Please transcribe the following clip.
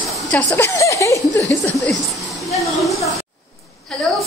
400 200 200। Hello.